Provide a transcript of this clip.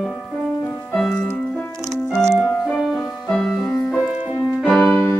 (no speech)